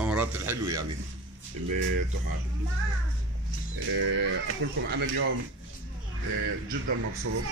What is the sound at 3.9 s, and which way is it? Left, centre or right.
Speech, right.